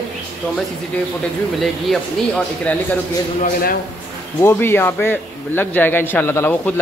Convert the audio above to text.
तो हमें CCTV footage भी मिलेगी अपनी। और एक रैली का जो केस बनवा के लाया हूँ वो भी यहाँ पे लग जाएगा इंशाअल्लाह ताला, वो खुद।